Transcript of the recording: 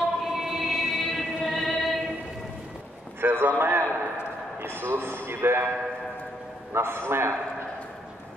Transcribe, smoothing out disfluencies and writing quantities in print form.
Це за мене Ісус іде на смерть.